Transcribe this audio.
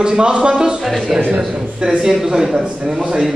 ¿Aproximados cuántos? 300. 300 habitantes. Tenemos ahí.